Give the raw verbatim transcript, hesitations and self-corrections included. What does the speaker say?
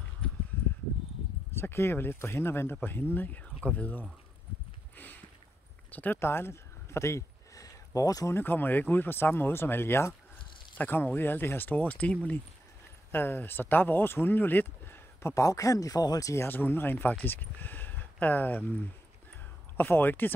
Så kigger vi lidt på hende og venter på hende, ikke? Og går videre. Så det er jo dejligt, fordi vores hunde kommer jo ikke ud på samme måde som alle jer, der kommer ud i alt det her store stimuli. Øh, så der er vores hunde jo lidt på bagkant i forhold til jeres hunde rent faktisk. Øh, og får ikke de